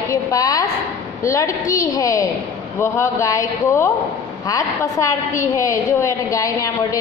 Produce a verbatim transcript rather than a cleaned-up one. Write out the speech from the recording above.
के पास लड़की है. वह गाय को हाथ पसारती है. જો એને ગાયને આ મોઢે.